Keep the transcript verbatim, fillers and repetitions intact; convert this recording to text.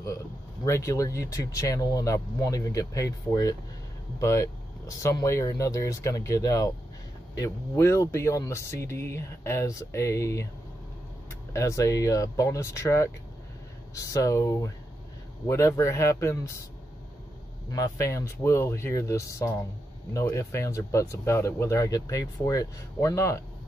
A regular YouTube channel and I won't even get paid for it, but some way or another it's gonna get out. It will be on the C D as a as a uh, bonus track, so whatever happens, my fans will hear this song. No ifs, ands, or buts about it, whether I get paid for it or not.